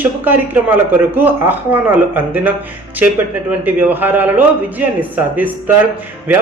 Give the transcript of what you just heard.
శుభ కార్యక్రమాల కొరకు ఆహ్వానాలు అందిన చేపట్టినటువంటి వ్యవహారాలలో విజయాన్ని సాధిస్తారు.